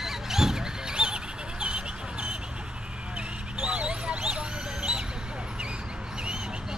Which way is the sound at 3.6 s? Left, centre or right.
Right.